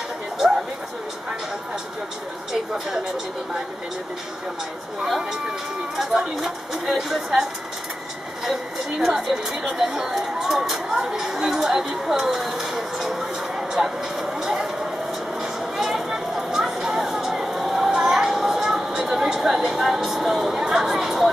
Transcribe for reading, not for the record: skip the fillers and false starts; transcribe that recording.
Og hentede dem, ikke? Og så var vi sådan, ej, hvor unfair, så gjorde vi det også. Hey, hvorfor der mand hentede mig, Johanne, og Benedikte og mig. Så nu han kører til metro. Der er to linjer. Du kan tage. Den ene hedder M1, og den anden hedder M2. Lige nu er vi på ja. Men når du ikke kører længere end sådan noget, tror.